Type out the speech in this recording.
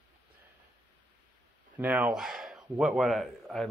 Now, what I